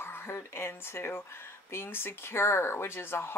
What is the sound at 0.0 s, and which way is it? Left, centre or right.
Speech, left.